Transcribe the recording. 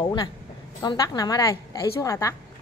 Nè, công tắc nằm ở đây, đẩy xuống là tắt.